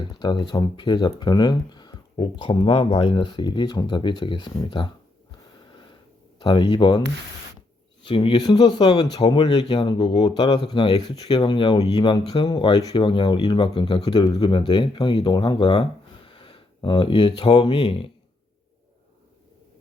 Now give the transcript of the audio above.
따라서 점 P의 좌표는 5, 마이너스 1이 정답이 되겠습니다. 다음에 2번. 지금 이게 순서상은 점을 얘기하는 거고, 따라서 그냥 x축의 방향으로 2만큼, y축의 방향으로 1만큼 그냥 그대로 읽으면 돼. 평행이동을 한 거야. 이 점이